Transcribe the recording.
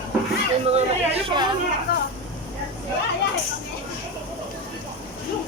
May mga mais siya.